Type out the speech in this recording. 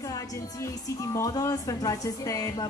Agenției City Models pentru aceste.